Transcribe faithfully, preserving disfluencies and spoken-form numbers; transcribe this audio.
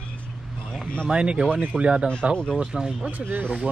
Na may ni kay wa ni kulyada ang taho gawas lang og What's this? pero.